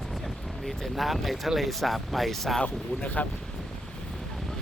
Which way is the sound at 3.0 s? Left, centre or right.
Left.